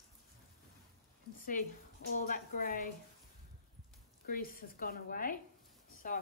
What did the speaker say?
You can see all that grey grease has gone away. So